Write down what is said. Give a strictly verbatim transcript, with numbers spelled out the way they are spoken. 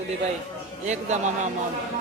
ભાઈ એકદમ આમ આમ આમ.